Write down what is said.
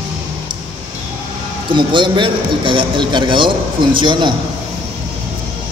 Como pueden ver, el cargador funciona.